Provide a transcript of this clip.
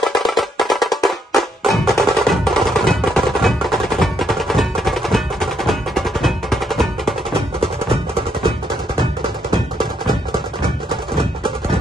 (no speech)